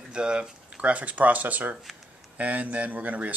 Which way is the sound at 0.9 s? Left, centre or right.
Right.